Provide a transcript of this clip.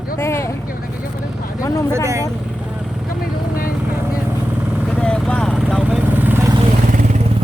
แต่ เกี่ยวอะไรกับยกไปทางขวา หมอหนุ่ม แสดง ก็ไม่รู้ไงเนี่ย แสดงว่าเราไม่พูด